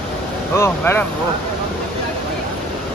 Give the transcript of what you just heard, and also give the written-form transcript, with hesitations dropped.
हो मॅडम, हो.